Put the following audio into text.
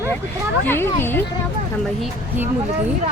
की ही थांबा, ही मुलगी.